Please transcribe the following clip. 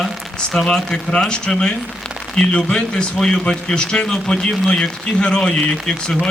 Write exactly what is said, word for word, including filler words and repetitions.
Ставати кращими і любити свою батьківщину, подібно як ті герої, яких сьогодні.